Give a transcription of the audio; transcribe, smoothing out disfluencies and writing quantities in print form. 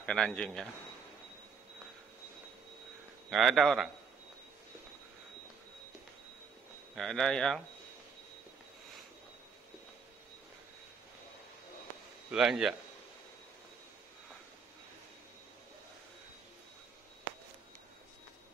Ke Nanjing ya. Nggak ada orang. Nggak ada yang belanja.